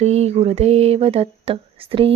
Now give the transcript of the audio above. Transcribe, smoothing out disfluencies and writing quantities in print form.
Shri Gurudev Datta. Shri.